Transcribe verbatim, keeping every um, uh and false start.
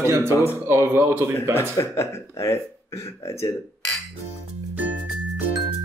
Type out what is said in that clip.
Bientôt, au revoir autour d'une pinte. Allez, à la tienne.